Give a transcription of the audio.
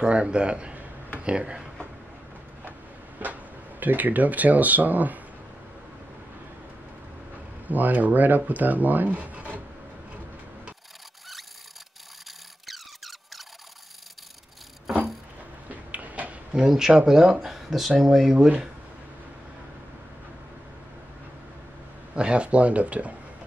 Describe that here. Take your dovetail saw, line it right up with that line. And then chop it out the same way you would a half blind dovetail.